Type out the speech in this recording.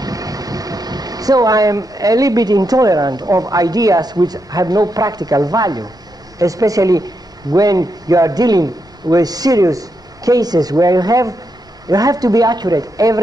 So I am a little bit intolerant of ideas which have no practical value, especially when you are dealing with serious cases where you have to be accurate.